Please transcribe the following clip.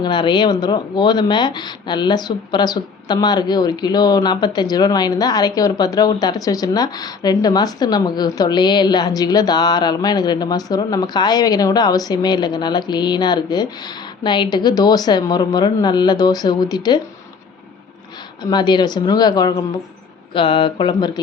நிறைய வந்துடும். கோதுமை நல்லா சூப்பராக சுத்தமாக இருக்குது. ஒரு கிலோ 45 ரூபான்னு வாங்கிட்டு வந்தேன். அரைக்க ஒரு 10 ரூபா கொடுத்து அரைச்சி வச்சோம்னா 2 மாதத்துக்கு நமக்கு தொல்லையே இல்லை. 5 கிலோ தாராளமாக எனக்கு 2 மாதத்துக்கு வரும். நம்ம காய வைக்கணும் கூட அவசியமே இல்லைங்க. நல்லா க்ளீனாக இருக்குது. நைட்டுக்கு தோசை மொறு மொறுன்னு நல்லா தோசை ஊற்றிட்டு மதியம் வச்ச முருங்கைக்காய் குழம்பு இருக்குது.